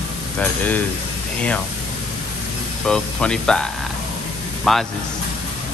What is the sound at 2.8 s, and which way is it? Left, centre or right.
Speech, centre.